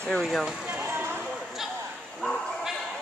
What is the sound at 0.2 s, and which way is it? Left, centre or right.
Speech, centre.